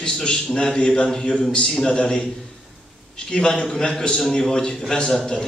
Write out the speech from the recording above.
Krisztus nevében jövünk színed elé, és kívánjuk megköszönni, hogy vezetted.